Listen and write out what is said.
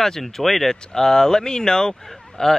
Guys enjoyed it, let me know.